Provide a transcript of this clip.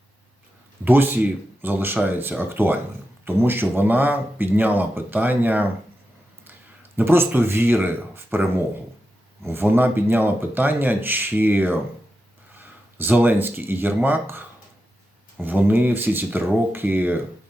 досі залишається актуальною, тому що вона підняла питання не просто віри в перемогу, вона підняла питання, чи Зеленський і Єрмак, вони всі ці 3 роки.